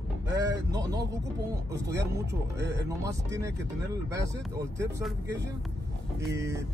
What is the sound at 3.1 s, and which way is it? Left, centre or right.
Speech, centre.